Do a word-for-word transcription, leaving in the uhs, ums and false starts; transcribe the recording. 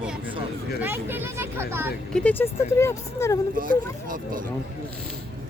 Ben gelene kadar. Gideceğiz de dur, yapsınlar bunu bir dur.